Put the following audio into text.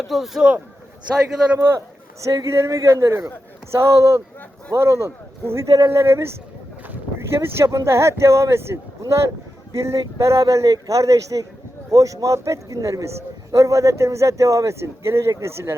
Dolusu saygılarımı, sevgilerimi gönderiyorum. Sağ olun, var olun. Bu Hıdırellezlerimiz ülkemiz çapında hep devam etsin. Bunlar birlik, beraberlik, kardeşlik, hoş muhabbet günlerimiz. Örf adetlerimiz hep devam etsin gelecek nesillere.